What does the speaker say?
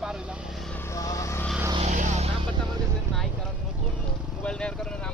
পার হইলাম। নাম্বারটা আমার কাছে নাই, কারণ নতুন মোবাইল নেওয়ার কারণে।